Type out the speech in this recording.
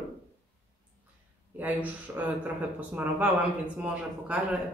Ja już trochę posmarowałam, więc może pokażę.